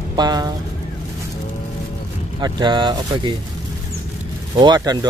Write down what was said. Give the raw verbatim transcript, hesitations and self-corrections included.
Apa? Ada apa iki? Oh, ada.